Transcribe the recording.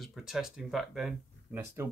Was protesting back then, and they're still.